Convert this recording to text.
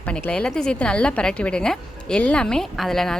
பண்ணிக்கலாம். எல்லாத்தையும் சேர்த்து நல்லா பரட்டி விடுங்க. எல்லாமே அதில்.